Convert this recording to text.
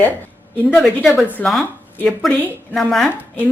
இந்த வெஜிடபிள்ஸ்லாம் எப்படி நம்ம